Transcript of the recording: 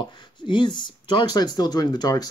Darkseid's still doing the Darkseid.